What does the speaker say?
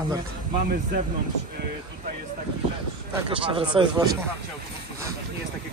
Mamy z zewnątrz, tutaj jest taki rzecz. Tak, jeszcze wracając właśnie. Otwarcie autobusu z zewnątrz nie jest takie.